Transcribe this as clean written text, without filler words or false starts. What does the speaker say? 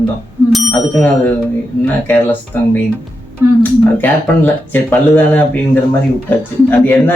அதுக்குன்னு அது என்ன கேர்லெஸ் தான் மெயின். அது கேர் பண்ணல, சரி பல்லு தானே அப்படிங்கிற மாதிரி விட்டாச்சு. அது என்ன.